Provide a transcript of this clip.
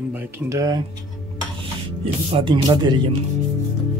பைக்கின்ற இது பார்த்தீங்கன்னா தெரியும்.